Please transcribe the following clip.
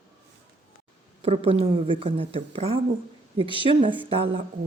Пропоную виконати вправу, якщо настала